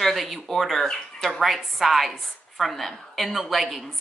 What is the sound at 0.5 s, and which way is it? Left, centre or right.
A woman's voice, centre.